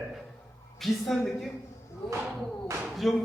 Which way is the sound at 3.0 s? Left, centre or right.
Centre.